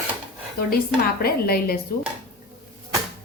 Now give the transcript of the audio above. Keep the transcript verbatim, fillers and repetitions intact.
તો ડીશમાં આપણે લઈ લેશું.